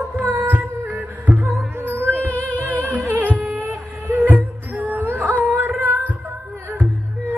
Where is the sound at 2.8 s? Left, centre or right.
Right.